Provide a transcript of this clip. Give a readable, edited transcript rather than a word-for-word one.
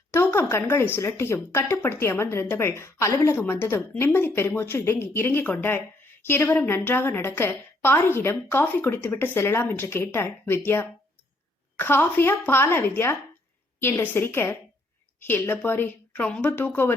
தூக்கம் கண்களை சுழட்டியும் கட்டுப்படுத்தி அமர்ந்திருந்தவள் அலுவலகம் வந்ததும் நிம்மதி பெருமூச்சு இறங்கிக் கொண்டாள். இருவரும் நன்றாக நடக்க பாரியிடம் காஃபி குடித்துவிட்டு செல்லலாம் என்று கேட்டாள் வித்யா. காஃபியா பாலா வித்யா என்று சிரிக்க, இல்ல பாரி, ரொம்ப தூக்கம்.